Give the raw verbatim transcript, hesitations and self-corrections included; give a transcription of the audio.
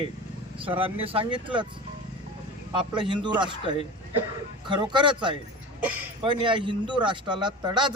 सरांनी सांगितलंच, आपलं हिंदू राष्ट्र आहे, खरोखरच आहे, पण या हिंदू राष्ट्राला तडा.